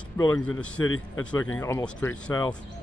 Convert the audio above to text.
Buildings in the city. It's looking almost straight south.